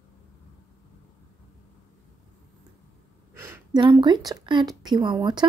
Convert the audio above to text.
Then I'm going to add pure water.